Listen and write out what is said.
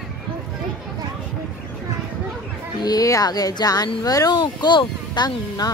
ये आ गए जानवरों को तंग ना।